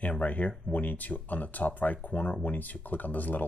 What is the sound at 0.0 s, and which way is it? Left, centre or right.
Speech, left.